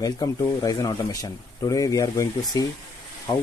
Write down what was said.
Welcome to Raizen Automation. Today we are going to see how